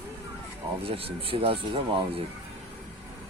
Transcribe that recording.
Ağlayacak şimdi. Bir şey daha söyleyeceğim, ağlayacak.